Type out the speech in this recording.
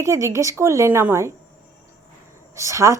জিজ্ঞেস করলেন আমায়, 7।